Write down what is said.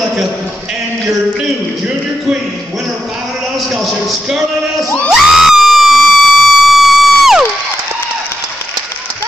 And your new junior queen, winner of $500 scholarship, Scarlett Elson.